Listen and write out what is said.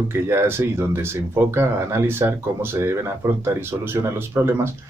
Que ella hace y donde se enfoca a analizar cómo se deben afrontar y solucionar los problemas.